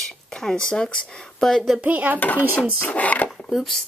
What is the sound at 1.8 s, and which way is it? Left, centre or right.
Speech, right.